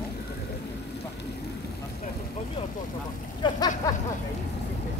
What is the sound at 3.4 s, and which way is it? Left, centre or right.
Vehicle, centre.